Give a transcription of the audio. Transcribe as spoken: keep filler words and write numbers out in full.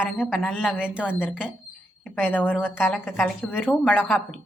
பாருங்கள், இப்போ நல்லா வெந்து வந்திருக்கு. இப்போ இதை ஒரு கலக்கு கலக்கி வெறும் மிளகா பொடி.